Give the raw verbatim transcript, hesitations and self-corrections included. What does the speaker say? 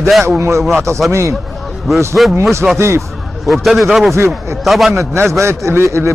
والمعتصمين بأسلوب مش لطيف، وابتدوا يضربوا فيهم. طبعا الناس بقت اللي, اللي.